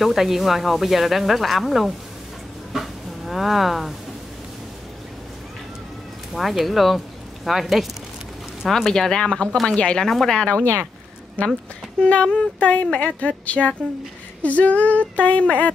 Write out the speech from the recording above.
Chú, tại vì ngoài hồ bây giờ là đang rất là ấm luôn. À, quá dữ luôn. Rồi đi. Đó, bây giờ ra mà không có mang giày là nó không có ra đâu nha. Nắm tay mẹ thật chặt, giữ tay mẹ.